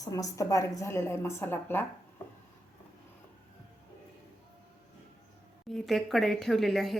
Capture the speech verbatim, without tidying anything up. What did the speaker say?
मस्त बारीक झालेला आहे मसाला आपला. मी इथे कढई ठेवलेली आहे.